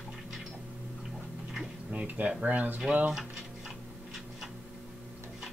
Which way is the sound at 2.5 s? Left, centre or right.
Right.